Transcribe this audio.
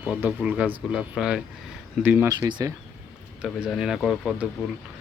পদ্ম ফুল গাছগুলো প্রায় 2 মাস হয়েছে, তবে জানি না কবে পদ্ম ফুল।